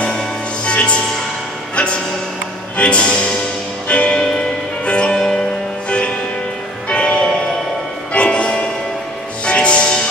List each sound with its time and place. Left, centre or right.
0.7 s music: left
2.8 s speech: left
3.9 s music: centre